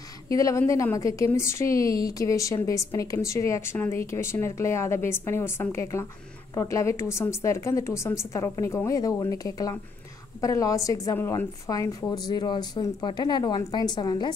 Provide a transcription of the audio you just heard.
இதில் வந்து நமக்கு chemistry equation base பண்ணி, கெமிஸ்ட்ரி ரியாக்ஷன் அந்த ஈக்குவேஷன் இருக்குல்லையா, அதை பேஸ் பண்ணி ஒரு சம் கேட்கலாம். டோட்டலாகவே டூ சம்ஸ் தான் இருக்குது. அந்த டூ சம்ஸை தரவு பண்ணிக்கோங்க, ஏதோ ஒன்று கேட்கலாம். அப்புறம் last example 1.40 also important. And 1.7இல்.